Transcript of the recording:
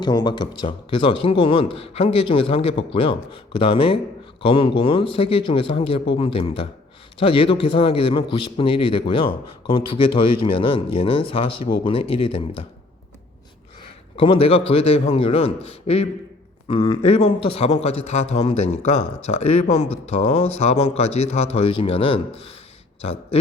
경우밖에 없죠. 그래서 흰 공은 한 개 중에서 한 개 뽑고요. 그 다음에 검은 공은 세 개 중에서 한 개를 뽑으면 됩니다. 자, 얘도 계산하게 되면 90분의 1이 되고요. 그러면 두 개 더해주면은 얘는 45분의 1이 됩니다. 그러면 내가 구해야 될 확률은 1번부터 4번까지 다 더하면 되니까, 자, 1번부터 4번까지 다 더해주면은, 자,